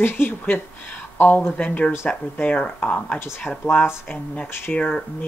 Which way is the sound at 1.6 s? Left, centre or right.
Left.